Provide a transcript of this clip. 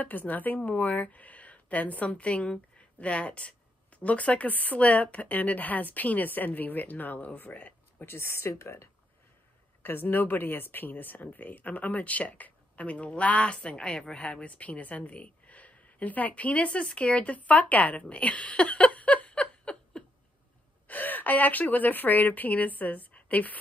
Is nothing more than something that looks like a slip and it has penis envy written all over it, which is stupid because nobody has penis envy. I'm a chick. I mean, the last thing I ever had was penis envy. In fact, penises scared the fuck out of me. I actually was afraid of penises. They